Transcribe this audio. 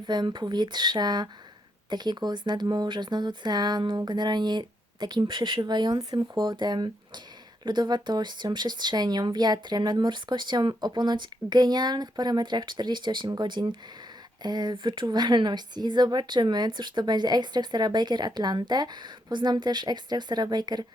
Powietrza takiego z nadmorza, z nad oceanu, generalnie takim przeszywającym chłodem, lodowatością, przestrzenią, wiatrem, nadmorskością o ponoć genialnych parametrach 48 godzin wyczuwalności. Zobaczymy, cóż to będzie. Ekstrakt Sarah Baker Atlante. Poznam też ekstrakt Sarah Baker.